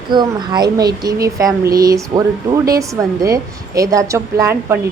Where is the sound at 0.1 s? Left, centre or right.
Centre.